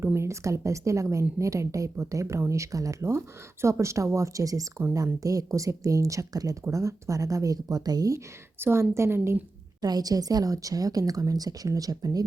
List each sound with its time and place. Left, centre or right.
0.0 s speech: right
8.5 s speech: right
9.8 s speech: right